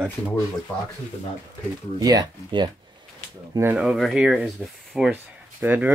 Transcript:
I've seen hoarders like boxes, but not papers. Yeah, yeah. So. And then over here is the fourth bedroom.